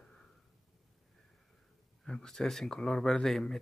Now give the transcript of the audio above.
Vean ustedes en color verde.